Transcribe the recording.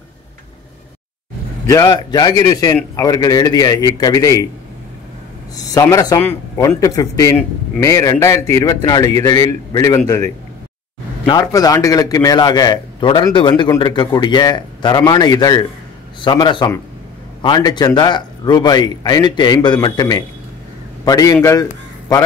Zakir Hussein அவர்கள் எழுதிய இக்கவிதை சமரசம் 1 to 15 மே 2024 இதழில் வெளிவந்தது. 40 ஆண்டுகளுக்கு மேலாக தொடர்ந்து வந்து கொண்டிருக்கக்கூடிய தரமான இதழ் சமரசம். ஆண்டு சந்தா ரூபாய் 550 மட்டுமே. படியுங்கள்.